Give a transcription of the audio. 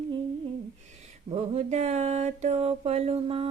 బోధతో పలుమా.